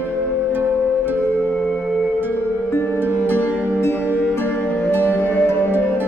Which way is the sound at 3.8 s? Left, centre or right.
Left.